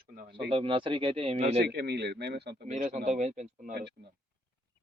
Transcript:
సొంత నర్సరీకి అయితే ఏమీ లేదు. నర్సరీకి ఏమీ లేదు, మేమే సొంత మీరే సొంతంగా పెంచుకున్నారు. పెంచుకున్నాం.